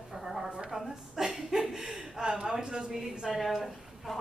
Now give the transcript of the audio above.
For her hard work on this. I went to those meetings, I know how